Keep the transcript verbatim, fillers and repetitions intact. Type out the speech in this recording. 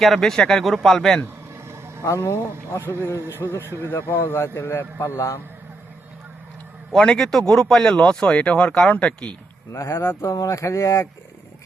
কি আরো বেশি আকারে গরু পালবেন? পারমু, অসুবিধা যদি সুযোগ সুবিধা পাওয়া যায় তাহলে পারলাম। অনেকে তো গরু পাইলে লস হয়, এটা হওয়ার কারণটা কি? না, হেরা তো মানে খালি এক।